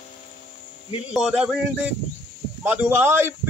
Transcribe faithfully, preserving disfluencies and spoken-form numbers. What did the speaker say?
நில்லோத விழுந்து மதுவாய்.